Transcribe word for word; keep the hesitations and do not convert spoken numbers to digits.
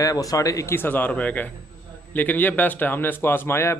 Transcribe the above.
है वो साढ़े इक्कीस हज़ार रुपये का है, लेकिन ये बेस्ट है, हमने इसको आजमाया है।